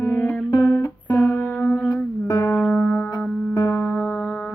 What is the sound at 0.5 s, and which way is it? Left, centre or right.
Music, left.